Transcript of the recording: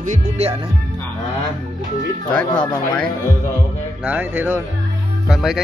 Vít bút điện đấy. À, cái vít đấy thò vào máy. Ừ, rồi, ok. Đấy, thế thôi. Còn mấy cái.